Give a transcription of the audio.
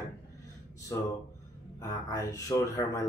So I showed her my